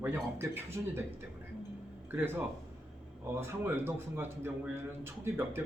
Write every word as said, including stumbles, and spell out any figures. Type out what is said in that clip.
왜냐면 업계 표준이 되기 때문에. 그래서 어, 상호 연동성 같은 경우에는 초기 몇 개.